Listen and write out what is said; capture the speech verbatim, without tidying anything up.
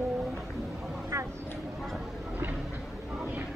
好。